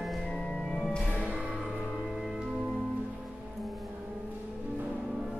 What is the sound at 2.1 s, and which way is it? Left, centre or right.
Music, centre.